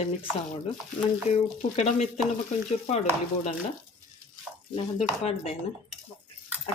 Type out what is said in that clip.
Mix ಆವೊಡು. ನಂಗೆ ಉಪ್ಪು ಕಡಿಮೆ ಇತ್ತಂಡ ಬೊಕ ಒಂಚೂರು ಪಾಡೊಲಿ ಬೋಡಂಡ. ಹದೊಟ್ಟು ಪಾಡ್ದೇನ.